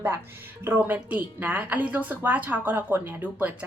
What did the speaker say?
แบบโรแมนติกนะอลิสรู้สึกว่าชาวกรกฎเนี่ยดูเปิดใจ